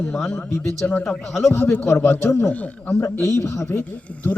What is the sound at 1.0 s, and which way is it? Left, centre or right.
Speech, centre.